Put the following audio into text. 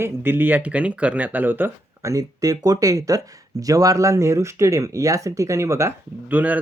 दिल्ली या ठिकाणी करण्यात आलं होतं. आणि ते कोठे? तर जवाहरलाल नेहरू स्टेडियम याच ठिकाणी बघा 2000.